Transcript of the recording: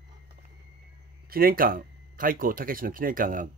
記念館、開高健の記念館が。